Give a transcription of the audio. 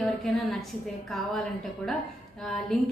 ఎవరికైనా నచ్చితే కావాలంటే కూడా లింక్.